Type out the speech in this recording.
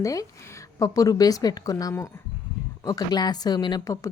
పప్పు రుబ్బేసి పెట్టుకున్నాము. ఒక గ్లాసు మినపప్పు.